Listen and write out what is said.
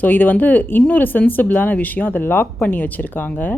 So இது வந்து இன்னொரு சென்சிபிளான விஷயம், அதை லாக் பண்ணி வச்சுருக்காங்க.